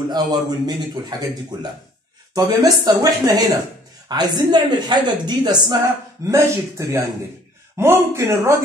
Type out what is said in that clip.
وال hour وال minute والحاجات دي كلها. طب يا مستر، وإحنا هنا عايزين نعمل حاجة جديدة اسمها magic triangle. ممكن الراجل.